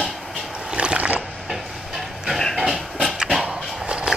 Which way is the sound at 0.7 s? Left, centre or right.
Right.